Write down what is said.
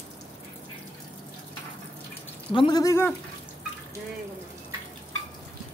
बंद कर देगा।